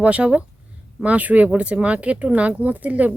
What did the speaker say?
বসাবো। মা শুয়ে পড়েছে, মাকে একটু না ঘুমাতে দিলে।